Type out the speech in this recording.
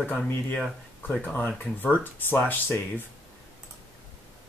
Click on Media, click on Convert/Save.